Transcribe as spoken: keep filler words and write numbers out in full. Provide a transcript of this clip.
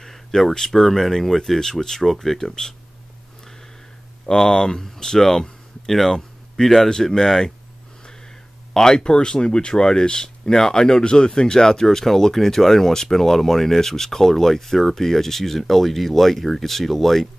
that were experimenting with this with stroke victims. Um, so, you know, be that as it may, I personally would try this. Now, I know there's other things out there I was kind of looking into. I didn't want to spend a lot of money on this. It was color light therapy. I just used an L E D light here. You can see the light.